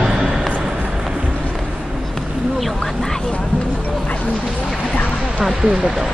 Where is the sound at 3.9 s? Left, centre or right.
Left.